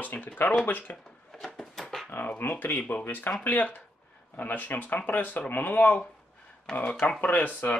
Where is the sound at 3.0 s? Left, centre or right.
Left.